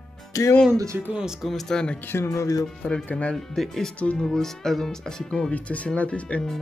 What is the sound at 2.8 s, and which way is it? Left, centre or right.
Speech, left.